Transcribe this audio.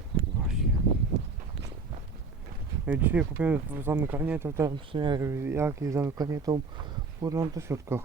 Właśnie. Dzisiaj kupiłem zamykanie, to tam jakie zamykanie, to włożyłem do środka.